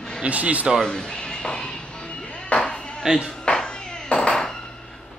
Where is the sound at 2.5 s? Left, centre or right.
Left.